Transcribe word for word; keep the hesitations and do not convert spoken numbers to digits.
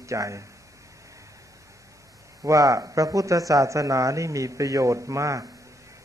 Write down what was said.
ใจ ว่าพระพุทธศาสนานี่มีประโยชน์มาก